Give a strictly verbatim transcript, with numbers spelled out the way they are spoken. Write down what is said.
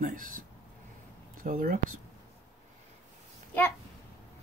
Nice. So the rocks? Yep.